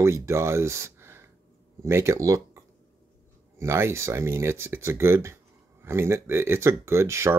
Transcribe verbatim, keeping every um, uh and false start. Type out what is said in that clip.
Does make it look nice. I mean, it's it's a good, I mean, it, it's a good sharp.